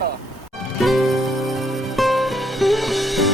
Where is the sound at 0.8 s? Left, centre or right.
Centre.